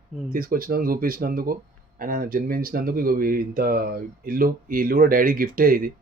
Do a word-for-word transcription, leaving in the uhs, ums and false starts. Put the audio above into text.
తీసుకొచ్చినందుకు, చూపించినందుకు, ఆయన జన్మించినందుకు. ఇగో ఇంత ఇల్లు, ఈ ఇల్లు కూడా డాడీ గిఫ్టే ఇది.